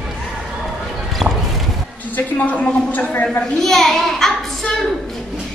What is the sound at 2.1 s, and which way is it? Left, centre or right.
Speech, left.